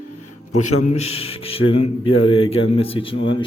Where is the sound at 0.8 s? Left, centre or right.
Left.